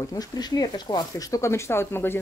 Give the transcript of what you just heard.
Мы ж пришли, это ж класс. Я ж только мечтала этот магазин.